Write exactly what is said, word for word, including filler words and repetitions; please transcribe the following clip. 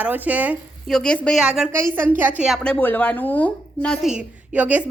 છે. યોગેશભાઈ, આગળ કઈ સંખ્યા છે આપણે બોલવાનું નથી. યોગેશ.